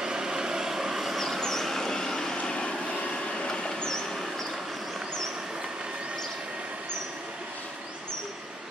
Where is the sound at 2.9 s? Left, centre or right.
Left.